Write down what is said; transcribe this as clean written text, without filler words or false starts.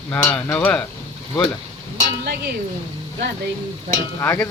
हा नव बोला. म्हणलं की झालंय बरोबर. आगच.